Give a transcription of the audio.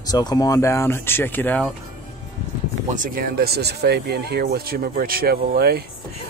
So come on down, check it out. Once again, this is Fabian here with Jimmy Britt Chevrolet.